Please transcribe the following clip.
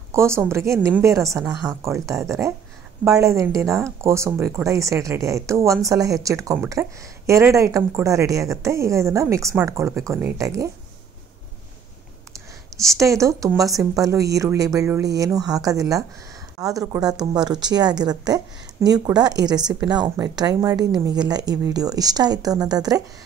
ಕೋಸಂಬರಿಗೆ ನಿಂಬೆ ರಸನ ಹಾಕ್ಕೊಳ್ತಾ ಇದ್ದಾರೆ. ಬಾಳೆದಿಂಡಿನ ಕೋಸಂಬರಿ ಕೂಡ ಈ ಸೈಡ್ ರೆಡಿ ಆಯಿತು. ಒಂದು ಸಲ ಹೆಚ್ಚಿಟ್ಕೊಂಡ್ಬಿಟ್ರೆ ಎರಡು ಐಟಮ್ ಕೂಡ ರೆಡಿ ಆಗುತ್ತೆ. ಈಗ ಇದನ್ನು ಮಿಕ್ಸ್ ಮಾಡ್ಕೊಳ್ಬೇಕು ನೀಟಾಗಿ. ಇಷ್ಟೇ, ಇದು ತುಂಬ ಸಿಂಪಲ್ಲು. ಈರುಳ್ಳಿ ಬೆಳ್ಳುಳ್ಳಿ ಏನೂ ಹಾಕೋದಿಲ್ಲ, ಆದರೂ ಕೂಡ ತುಂಬ ರುಚಿಯಾಗಿರುತ್ತೆ. ನೀವು ಕೂಡ ಈ ರೆಸಿಪಿನ ಒಮ್ಮೆ ಟ್ರೈ ಮಾಡಿ. ನಿಮಗೆಲ್ಲ ಈ ವಿಡಿಯೋ ಇಷ್ಟ ಆಯಿತು ಅನ್ನೋದಾದರೆ.